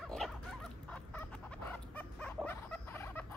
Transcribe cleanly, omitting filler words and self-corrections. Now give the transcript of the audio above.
(no speech)